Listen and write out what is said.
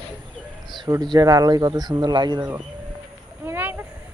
সূর্যের আলোয় কত সুন্দর লাগছে দেখো।